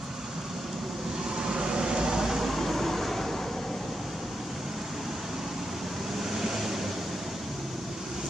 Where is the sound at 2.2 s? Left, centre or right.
Centre.